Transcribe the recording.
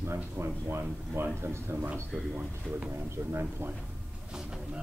9.11 times 10 to the minus 31 kilograms, or 9.109.